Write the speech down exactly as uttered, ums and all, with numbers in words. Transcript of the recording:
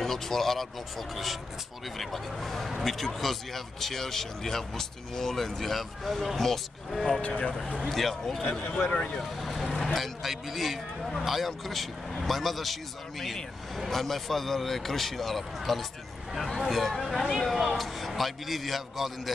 Not for Arab, not for Christian. It's for everybody. Because you have church and you have Western Wall and you have mosque. All together. Yeah, all together. And what are you? And I believe I am Christian. My mother, she is Armenian. Armenian. And my father, uh, Christian Arab, Palestinian. Yeah. I believe you have God in the